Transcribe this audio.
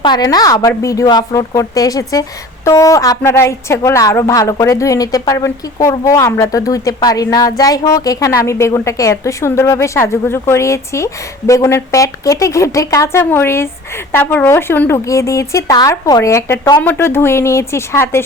পারে না, আবার ভিডিও আপলোড করতে এসেছে। তো আপনারা ইচ্ছে করলে আরও ভালো করে ধুয়ে নিতে পারবেন। কি করব, আমরা তো ধুইতে পারি না। যাই হোক, এখানে আমি বেগুনটাকে এত সুন্দরভাবে সাজুগুজু করিয়েছি, বেগুনের পেট কেটে কেটে কাঁচামরিচ, তারপর রসুন ঢুকিয়ে দিয়েছি, তারপরে একটা টমেটো ধুয়ে নিয়েছি, সাথে।